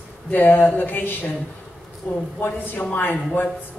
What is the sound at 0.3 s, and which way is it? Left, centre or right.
Speech, left.